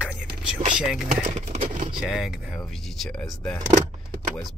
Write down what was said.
Nie wiem, czy ją sięgnę. Sięgnę, o widzicie, SD, USB.